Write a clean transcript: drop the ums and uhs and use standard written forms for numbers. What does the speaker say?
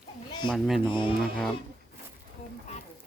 บ้านแม่นองนะครับ